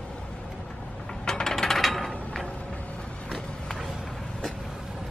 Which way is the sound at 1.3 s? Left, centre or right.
Centre.